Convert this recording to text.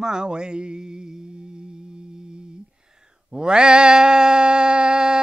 My way. Well.